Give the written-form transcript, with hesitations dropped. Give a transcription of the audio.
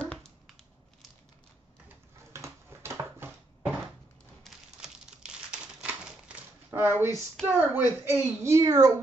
All right, we start with a year